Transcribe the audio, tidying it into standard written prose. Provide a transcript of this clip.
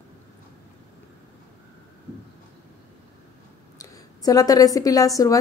चला तर रेसिपीला सुरुवात.